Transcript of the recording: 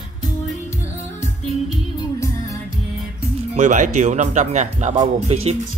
17.500.000 đã bao gồm phí ship.